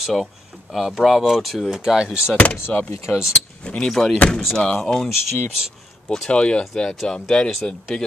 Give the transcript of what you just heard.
So bravo to the guy who set this up, because anybody who's owns Jeeps will tell you that that is the biggest.